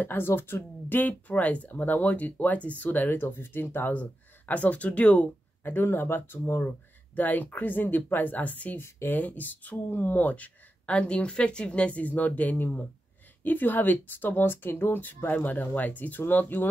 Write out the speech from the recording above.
As of today price, Madam White is sold at a rate of 15,000. As of today, oh, I don't know about tomorrow. They are increasing the price as if it's too much, and the effectiveness is not there anymore. If you have a stubborn skin, don't buy Madam White. It will not, you will.